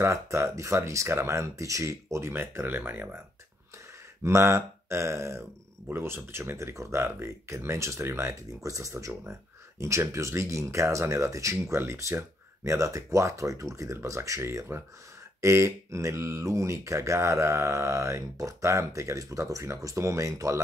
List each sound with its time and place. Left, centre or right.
0.0 s speech: right
4.2 s speech: right